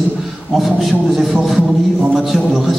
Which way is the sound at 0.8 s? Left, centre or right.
Centre.